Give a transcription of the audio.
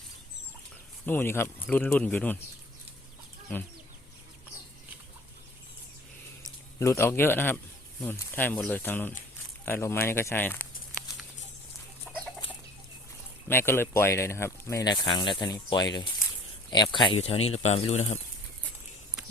นู่นนี่ครับรุ่นรุ่นอยู่นู่น นู่น หลุดออกเยอะนะครับนู่นใช่หมดเลยทางนู้นใต้ลมไม้นี่ก็ใช่ แม่ก็เลยปล่อยเลยนะครับ ไม่ได้ขังแล้วตอนนี้ปล่อยเลย แอบไข่อยู่แถวนี้หรือเปล่าไม่รู้นะครับ